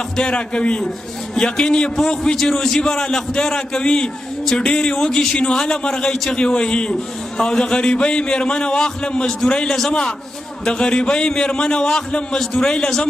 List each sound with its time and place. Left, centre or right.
0.2 s a man's voice: left